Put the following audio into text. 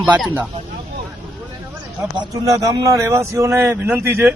ભાચુંડા. આ ભાચુંડા ગામના રહેવાસીઓને વિનંતી છે.